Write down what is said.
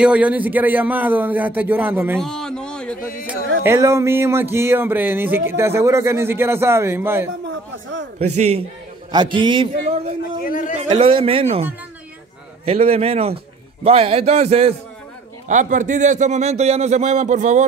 Dijo, yo ni siquiera he llamado, ya está llorándome. No, no, yo estoy diciendo. Es lo mismo aquí, hombre, ni siquiera, te aseguro que ni siquiera saben, vaya. Vamos a pasar. Pues sí, aquí es lo de menos. Es lo de menos. Vaya, entonces, a partir de este momento ya no se muevan, por favor.